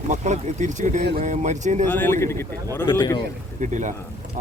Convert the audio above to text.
മക്കളെ തിരിച്ചു കിട്ടി, മരിച്ചതിന്റെ ശേഷം കിട്ടിയില്ല.